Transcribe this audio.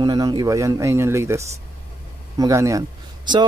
Muna ng iba. Yan, ayun yung latest. Magkano yan. So,